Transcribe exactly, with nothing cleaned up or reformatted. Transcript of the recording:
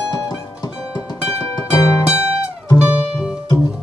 (no speech)